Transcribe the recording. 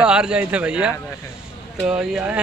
बाहर जाए थे भैया, तो ये आए।